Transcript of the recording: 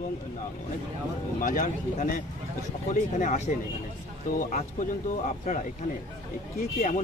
এবং অনেক মাজার এখানে সকলেই এখানে আসেন এখানে। তো আজ পর্যন্ত আপনারা এখানে কে কে এমন